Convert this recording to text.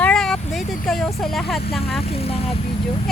Para updated kayo sa lahat ng aking mga video.